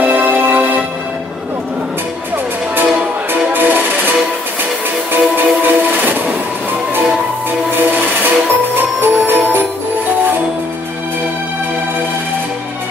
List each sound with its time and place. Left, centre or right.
0.0 s music: right
3.5 s music: right
5.1 s music: right
7.7 s train: right
8.7 s music: right